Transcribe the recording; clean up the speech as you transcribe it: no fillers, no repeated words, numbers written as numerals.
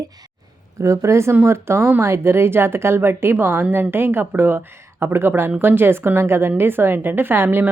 గృహప్రవేశ ముహూర్తం మా ఇద్దరి జాతకాలు బట్టి బాగుందంటే ఇంక అప్పటికప్పుడు అనుకొని చేసుకున్నాం కదండి. సో ఏంటంటే ఫ్యామిలీ.